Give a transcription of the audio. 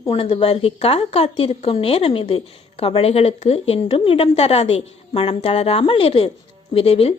உனது வருகைக்காக காத்திருக்கும் நேரம் இது. கவலைகளுக்கு என்றும் இடம் தராதே. மனம் தளராமல் இரு. விரைவில்.